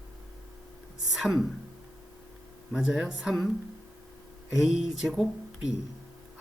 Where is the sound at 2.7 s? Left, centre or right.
Centre.